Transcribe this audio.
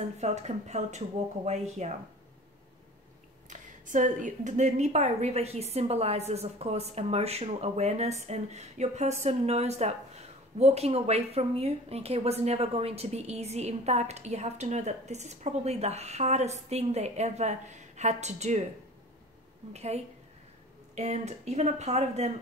Felt compelled to walk away here. So the nearby river here symbolizes, of course, emotional awareness, and your person knows that walking away from you, okay, was never going to be easy. In fact, you have to know that this is probably the hardest thing they ever had to do, okay? And even a part of them